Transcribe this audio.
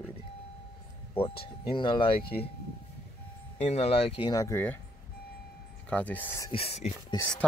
But him not like it. Him not like it in a grey. Because it's.